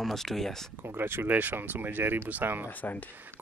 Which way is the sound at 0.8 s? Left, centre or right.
Right.